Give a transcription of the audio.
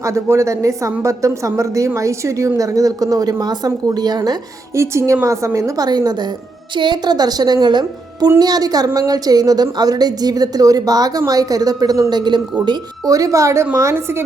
അതുപോലെ തന്നെ സമ്പത്തും സമൃദ്ധിയും ഐശ്വര്യവും നിറഞ്ഞു നിൽക്കുന്ന ഒരു മാസം കൂടിയാണ് ഈ ചിങ്ങമാസം എന്ന് പറയുന്നത്. ക്ഷേത്ര ദർശനങ്ങളും പുണ്യാദി കർമ്മങ്ങൾ ചെയ്യുന്നതും അവരുടെ ജീവിതത്തിൽ ഒരു ഭാഗമായി കരുതപ്പെടുന്നുണ്ടെങ്കിലും കൂടി ഒരുപാട് മാനസിക